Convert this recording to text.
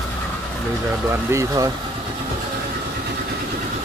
Bây giờ đoàn đi thôi.